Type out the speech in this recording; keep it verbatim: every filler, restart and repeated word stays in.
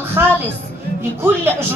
الخالص لكل.